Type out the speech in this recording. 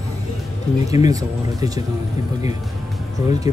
དེ་ངའི་སྐྱེ་དམན་ཟ་འོ་ར་དེ་བྱེད་དང་དེ་ཕ་གི་རོ་ཡལ་ཀེ།